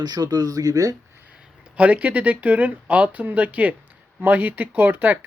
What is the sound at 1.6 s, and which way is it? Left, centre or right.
Speech, centre.